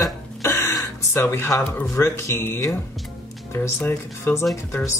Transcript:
So we have Rookie. There's like, feels like there's